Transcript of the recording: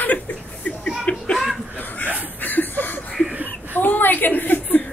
Oh my goodness.